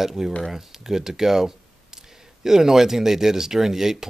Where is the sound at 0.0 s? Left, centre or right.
Centre.